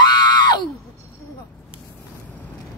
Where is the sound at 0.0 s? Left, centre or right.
Left.